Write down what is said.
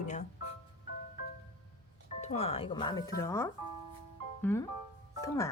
그냥. 통아, 이거 마음에 들어? 응? 통아.